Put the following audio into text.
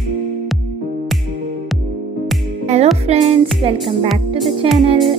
Hello friends, welcome back to the channel.